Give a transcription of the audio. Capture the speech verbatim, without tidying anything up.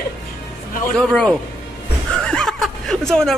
Ikaw, bro. Unsa na?